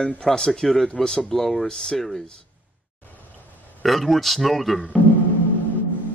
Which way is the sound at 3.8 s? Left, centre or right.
Centre.